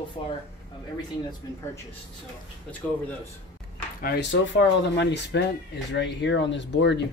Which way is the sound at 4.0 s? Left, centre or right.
Left.